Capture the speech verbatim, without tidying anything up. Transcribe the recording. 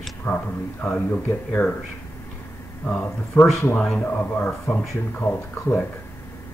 Properly, uh, you'll get errors. Uh, the first line of our function called click.